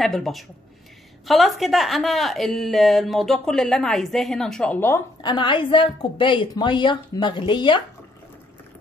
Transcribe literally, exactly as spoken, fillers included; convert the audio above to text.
البشرة. خلاص كده أنا الموضوع كل اللي أنا عايزاه هنا ان شاء الله، أنا عايزه كوباية مية مغليه.